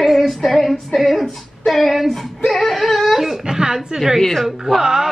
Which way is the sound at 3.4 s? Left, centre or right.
Centre.